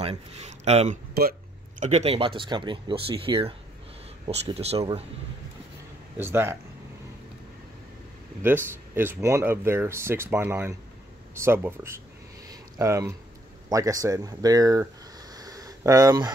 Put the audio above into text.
But a good thing about this company, you'll see here, we'll scoot this over, is that this is one of their 6x9 subwoofers. Like I said, they're